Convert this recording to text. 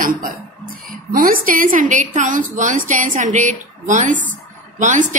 Example. Ones tens hundred thousand, ones tens hundred, ones.